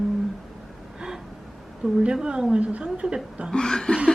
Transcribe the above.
너 올리브영에서 상 주겠다.